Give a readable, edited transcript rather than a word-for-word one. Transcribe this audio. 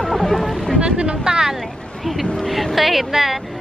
มันคือน้ำตาลแหละ เคยเห็นแต่